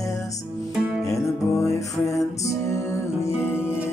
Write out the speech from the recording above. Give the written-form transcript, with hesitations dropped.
And a boyfriend too, yeah.